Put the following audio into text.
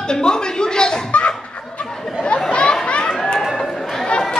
Moving, you just.